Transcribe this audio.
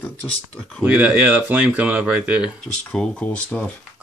Just a cool. Look at that. Yeah, that flame coming up right there. Just cool, cool stuff.